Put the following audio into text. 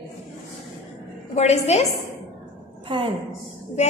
What is this? Pen.